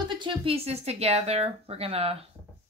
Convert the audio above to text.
Put the two pieces together. We're going to